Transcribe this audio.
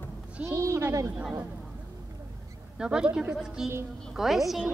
新入りの上り曲付きごえ新。